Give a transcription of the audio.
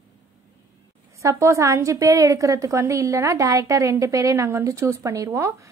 Suppose 5 பேர் எடுக்கிறதுக்கு வந்து இல்லைன்னா டேரெக்டாக 2 பேரே நாங்கள் வந்து சூஸ் பண்ணிடுவோம்.